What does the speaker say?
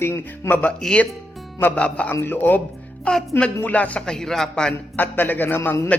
Mabait, mababa ang loob, at nagmula sa kahirapan at talaga namang.